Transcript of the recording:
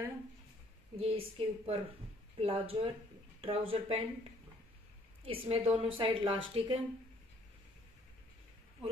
ये इसके ऊपर प्लाजो है, ट्राउजर पैंट, इसमें दोनों साइड लास्टिक है। और।